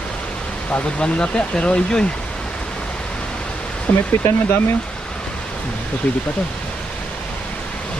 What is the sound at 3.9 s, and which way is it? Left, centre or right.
Speech, left.